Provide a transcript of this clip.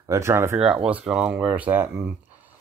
They're trying to figure out what's going on, where it's at, and